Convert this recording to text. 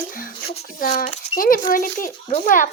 Çok güzel. Yine böyle bir rulo.